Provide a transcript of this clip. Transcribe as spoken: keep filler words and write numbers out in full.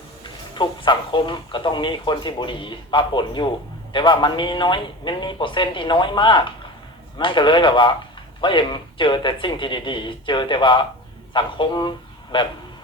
ทุกสังคมก็ต้องมีคนที่บ่ดีปะปนอยู่ แต่ว่ามันมีน้อย มันมีเปอร์เซ็นต์ที่น้อยมาก มันก็เลยแบบว่าว่าเอ็มเจอแต่สิ่งที่ดีๆ เจอแต่ว่าสังคมแบบ